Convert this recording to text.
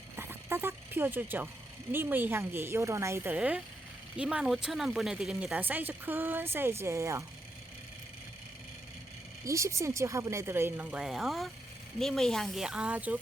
따닥따닥 피워주죠. 님의 향기 요런 아이들 25,000원 보내드립니다. 사이즈 큰 사이즈예요. 20cm 화분에 들어있는 거예요. 님의 향기 아주.